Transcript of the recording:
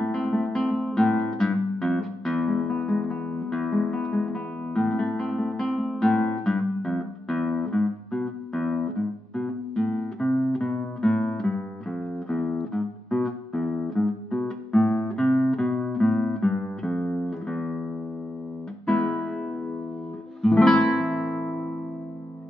(no speech)